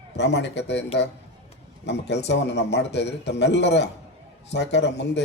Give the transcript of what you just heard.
ಪ್ರಾಮಾಣಿಕತೆಯಿಂದ ನಮ್ಮ ಕೆಲಸವನ್ನು ನಾವು ಮಾಡ್ತಾಯಿದ್ದೀವಿ. ತಮ್ಮೆಲ್ಲರ ಸಹಕಾರ ಮುಂದೆ.